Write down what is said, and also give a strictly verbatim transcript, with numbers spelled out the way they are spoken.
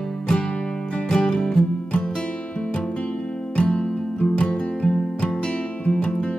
(no speech)